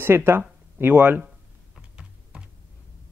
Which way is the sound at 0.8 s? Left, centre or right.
Right.